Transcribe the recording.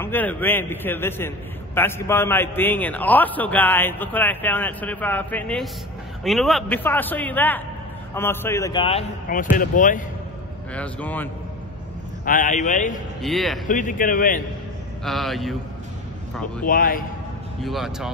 I'm gonna win because listen, basketball is my thing, and also guys, look what I found at 24 Hour Fitness. You know what? Before I show you that, I'm gonna show you the guy. I'm gonna show you the boy. Hey, how's it going? All right, are you ready? Yeah. Who you think gonna win? You. Probably. Why? You a lot taller.